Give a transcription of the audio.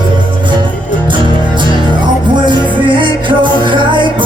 Obłędnie kochaj.